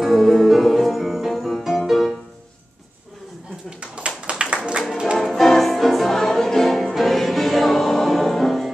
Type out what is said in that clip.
Fast and smile again, radio.